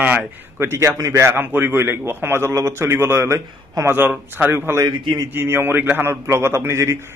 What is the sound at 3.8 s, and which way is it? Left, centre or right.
A man's voice, right.